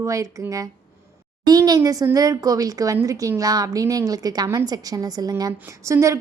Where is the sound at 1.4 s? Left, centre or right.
Right.